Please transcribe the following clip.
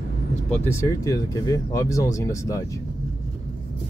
Mas pode ter certeza, quer ver? Olha a visãozinha da cidade.